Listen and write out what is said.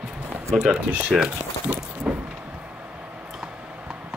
Look at this shit.